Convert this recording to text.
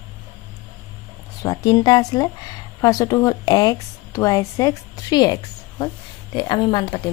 চোৱা, তিনিটা আছিলে। ফাৰ্ষ্টটো হ'ল x, twice x, three x হ'ল। আমি মান পাতিম।